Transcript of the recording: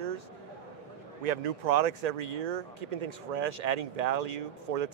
We have new products every year, keeping things fresh, adding value for the